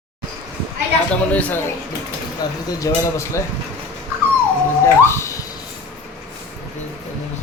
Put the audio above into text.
आता मंडळी रात्रीचं जेवायला बसलोय.